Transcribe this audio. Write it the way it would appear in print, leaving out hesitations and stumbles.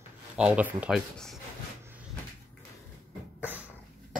All different types.